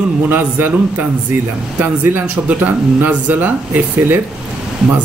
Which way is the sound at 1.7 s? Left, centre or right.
Right.